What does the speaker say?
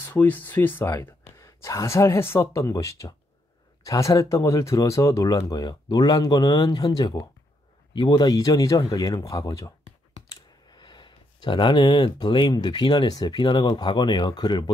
suicide. 자살했었던 것이죠. 자살했던 것을 들어서 놀란 거예요. 놀란 거는 현재고 이보다 이전이죠. 그러니까 얘는 과거죠. 자, 나는 blamed, 비난했어요. 비난한 건 과거네요. 그를.